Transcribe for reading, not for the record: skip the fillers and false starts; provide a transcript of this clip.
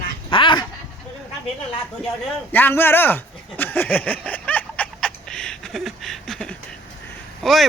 ฮะ ครับ เห็นนั่นล่ะตัวเดียวนึง ย่างเมือเด้อ โอ้ย